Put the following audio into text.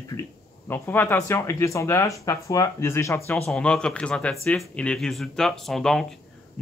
Donc, il faut faire attention avec les sondages. Parfois, les échantillons sont non représentatifs et les résultats sont donc